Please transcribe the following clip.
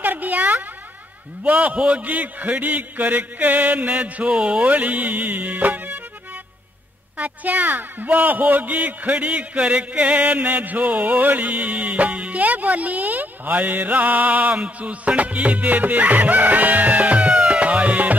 कर दिया? वह होगी खड़ी करके न झोली। अच्छा। वह होगी खड़ी करके न झोली। के बोली? हाय राम चूसण की दे दे गोली, हाय।